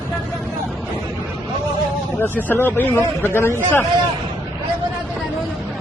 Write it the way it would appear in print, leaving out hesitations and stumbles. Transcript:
Kasi sa loob, ayun, oh, gagana yung isa.